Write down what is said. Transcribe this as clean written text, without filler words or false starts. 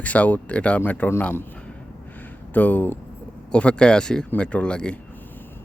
South এটা মেট্রোর নাম। তো অপেক্ষায় আছি মেট্রোর লাগি।